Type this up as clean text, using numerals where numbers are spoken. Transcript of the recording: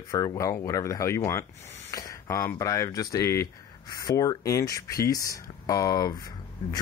For, well, whatever the hell you want. But I have just a 4-inch piece of